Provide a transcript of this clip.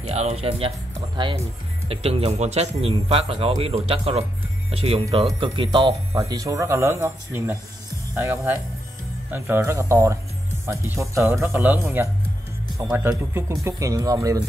Thì alo xem nha, các bạn thấy đặc trưng dòng concept nhìn phát là các bạn biết đồ chắc có rồi. Nó sử dụng trở cực kỳ to và chỉ số rất là lớn đó, nhìn này, đấy các bạn thấy nó trở rất là to này và chỉ số trở rất là lớn luôn nha, không phải trở chút chút chút chút như những ông này bình.